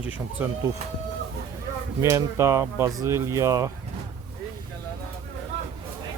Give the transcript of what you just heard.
50 centów. Mięta, bazylia.